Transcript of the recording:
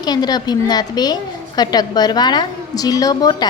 કેન્દ્ર ભીમનાથ 2, કટક બરવાળા, જિલ્લો બોટાદ.